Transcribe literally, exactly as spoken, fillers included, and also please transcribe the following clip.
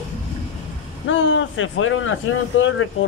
No, se fueron, hicieron todo el recorrido.